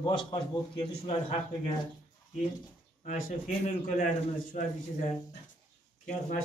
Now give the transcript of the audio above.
Bosh qosh bo'lib keldi, shular haqqiga. Keyin mana shu fermer ukalarimiz shular ichida. Keyin mana.